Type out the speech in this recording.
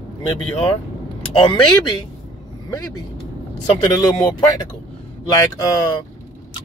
Maybe you are. Or maybe something a little more practical. Like,